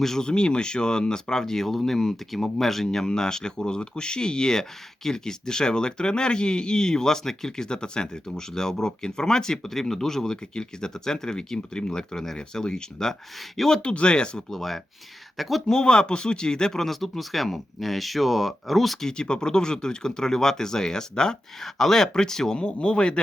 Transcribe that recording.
Ми ж розуміємо, що насправді головним таким обмеженням на шляху розвитку ШІ є кількість дешевої електроенергії і, власне, кількість дата-центрів, тому що для обробки інформації потрібна дуже велика кількість дата-центрів, яким потрібна електроенергія. Все логічно, да? І от тут ЗАЕС випливає. Так от, мова, по суті, йде про наступну схему, що русські, типу, продовжують контролювати ЗАЕС, да? Але при цьому мова йде.